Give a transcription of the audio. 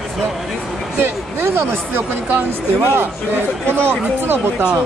ですね。で、レーザーの出力に関しては、この3つのボタン。